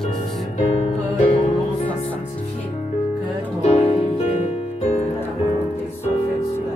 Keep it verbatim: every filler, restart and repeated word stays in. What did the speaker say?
Que ton nom soit sanctifié, que ton règne vienne, que ta volonté soit faite sur la